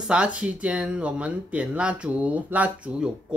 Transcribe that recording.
杀期间，我们点蜡烛，蜡烛有光。